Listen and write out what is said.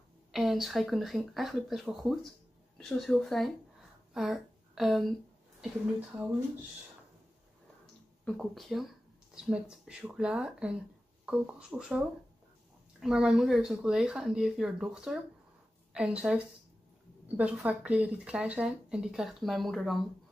En scheikunde ging eigenlijk best wel goed. Dus dat is heel fijn. Maar ik heb nu trouwens een koekje. Het is met chocola en kokos of zo. Maar mijn moeder heeft een collega en die heeft hier haar dochter. En zij heeft best wel vaak kleren die te klein zijn. En die krijgt mijn moeder dan.